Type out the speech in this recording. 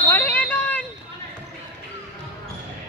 One hand on.